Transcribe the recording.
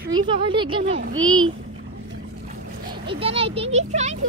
Trees are they gonna be? And then I think he's trying to.